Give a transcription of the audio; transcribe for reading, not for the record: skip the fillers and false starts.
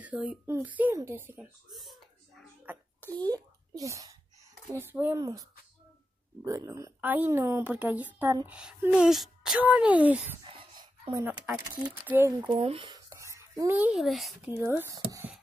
Soy un siguiente. Aquí les voy a mostrar. Bueno, ahí no, porque ahí están mis chones. Bueno, aquí tengo mis vestidos.